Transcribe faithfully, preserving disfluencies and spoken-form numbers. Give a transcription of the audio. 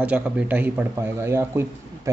राजा का बेटा ही पढ़ पाएगा या कोई।